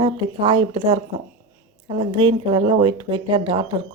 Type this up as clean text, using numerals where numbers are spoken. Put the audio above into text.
இப்படி காய் இப்படி தான் இருக்கும். நல்லா க்ரீன் கலரில் ஒயிட் ஒயிட்டாக டாட் இருக்கும்.